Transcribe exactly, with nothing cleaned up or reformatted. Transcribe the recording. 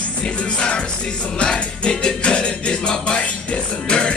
See some sirens, see some light. Hit the cut and ditch my bike. Hit some dirt.